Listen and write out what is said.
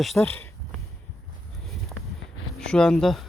Arkadaşlar, şu anda.